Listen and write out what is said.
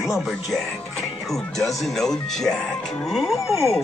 Lumberjack who doesn't know Jack. Ooh.